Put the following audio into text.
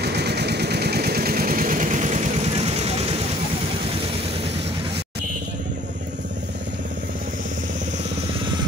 (no speech)